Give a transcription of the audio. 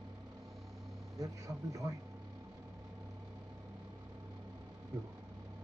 Det er alt sammen løgn. Jo.